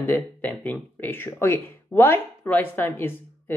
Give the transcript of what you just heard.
The damping ratio. Okay, why Risetime is